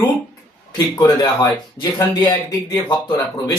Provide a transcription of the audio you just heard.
Root ঠিক করে দেওয়া হয়, যেখান দিয়ে একদিক দিয়ে ভক্তরা প্রবেশ।